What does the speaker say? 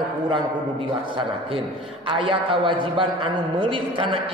Kurang kudu dilaksanakeun, aya kewajiban anu meulit kana.